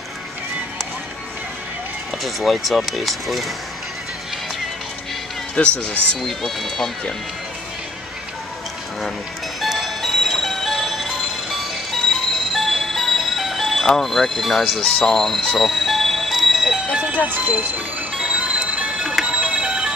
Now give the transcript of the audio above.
That just lights up basically. This is a sweet looking pumpkin. And then I don't recognize this song, so I think that's Jason.